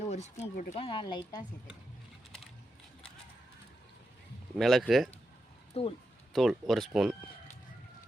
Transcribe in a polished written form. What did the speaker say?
ஒரு ஸ்பூன் போட்டுக்கோம். நான் லைட்டாக சேர்த்துக்கிறேன். மிளகு தூள். தூள் ஒரு ஸ்பூன்.